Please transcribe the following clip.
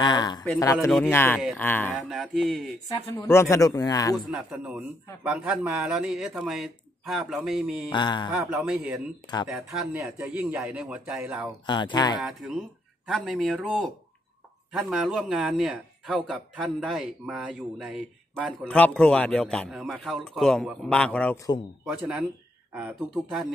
เป็น สนับสนุนงาน กรณีพิเศษนะที่ สนับสนุน ร่วมสนุกงาน ผู้สนับสนุน บางท่านมาแล้วนี่เอ๊ะทำไมภาพเราไม่มีภาพเราไม่เห็น ครับ แต่ท่านเนี่ยจะยิ่งใหญ่ในหัวใจเรา ใช่ ที่มาถึงท่านไม่มีรูป ท่านมาร่วมงานเนี่ยเท่ากับท่านได้มาอยู่ในบ้านคน ครอบครัวเดียวกัน มาเข้า ครัวบ้านของเราทุ่ง เพราะฉะนั้นทุกท่าน